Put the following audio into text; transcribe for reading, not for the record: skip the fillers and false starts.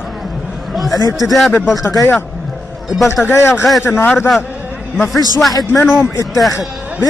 هنبتديها بالبلطجيه. البلطجيه لغاية النهارده مفيش واحد منهم اتاخد.